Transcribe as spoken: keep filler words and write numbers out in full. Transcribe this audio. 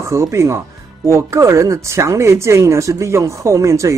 合并啊，我个人的强烈建议呢是利用后面这一。